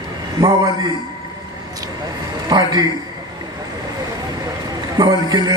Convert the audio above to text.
माओवादी पार्टी, माओवादी केन्द्रीय।